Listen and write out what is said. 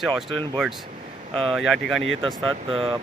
Australian birds या ठिकाणी येत असतात.